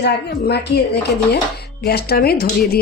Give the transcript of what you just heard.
মাখিয়ে রেখে দিয়ে গ্যাসটা আমি ধরিয়ে দিয়ে।